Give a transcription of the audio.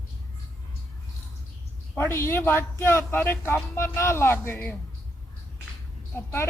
પણ એ વાક્ય અત્યારે કામમાં ના લાગે એમ. અત્યારે.